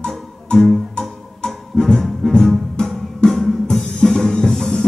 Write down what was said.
(no speech)